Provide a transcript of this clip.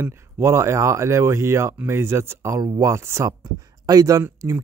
ورائعة، ألا وهي ميزة الواتساب. أيضا.